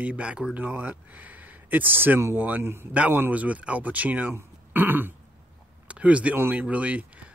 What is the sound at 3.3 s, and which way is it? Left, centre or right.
Speech, right.